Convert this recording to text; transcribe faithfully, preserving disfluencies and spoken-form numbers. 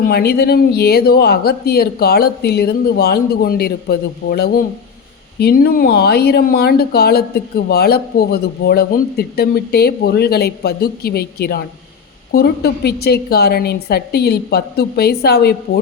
மனிதனும் ஏதோ அகத்தியர் காலத்திலிருந்து வாழ்ந்து கொண்டிருப்பது போலவும் இன்னும் ஆயிரம் ஆண்டு காலத்துக்கு வாழப்போவது போலவும் திட்டமிட்டே பொருள்களைப் பதுக்கி வைக்கிறான். குருட்டுப் பிச்சைக்காரனின் சட்டியில் பத்துப் பைசாவைப்.